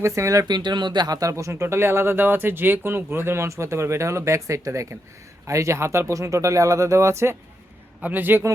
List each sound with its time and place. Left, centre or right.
0.0 s speech: right
0.4 s speech: right
1.2 s speech: right
1.6 s speech: right
8.0 s a man's voice: right